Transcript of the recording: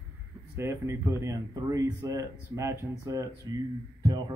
Stephanie put in 3 sets, matching sets. You tell her.